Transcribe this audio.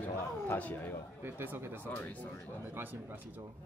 太遲啦呢個。 That's okay, that's Sorry, sorry. 沒關係，沒關係，就。